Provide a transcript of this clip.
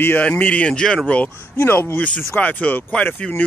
And media in general, you know, we subscribe to quite a few news.